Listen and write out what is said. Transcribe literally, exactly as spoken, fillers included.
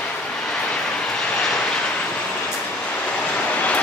(no speech)